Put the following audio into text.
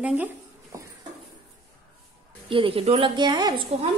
लेंगे। ये देखिए डो लग गया है। अब इसको हम